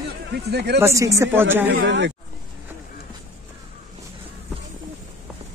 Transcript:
बस ठीक से पहुंच जाएं।